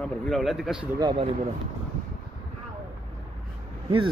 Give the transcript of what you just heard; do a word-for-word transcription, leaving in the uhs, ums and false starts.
Pero mira, hablate, casi tocaba, padre, por.